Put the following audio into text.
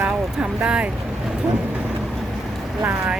เราทำได้ทุก ลาย